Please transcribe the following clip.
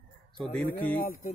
so దీనికి